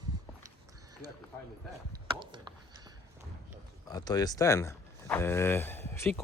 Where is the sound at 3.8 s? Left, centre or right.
Centre.